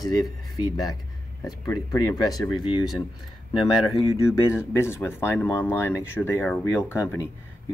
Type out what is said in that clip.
Feedback. That's pretty impressive reviews, and no matter who you do business with, find them online. Make sure they are a real company.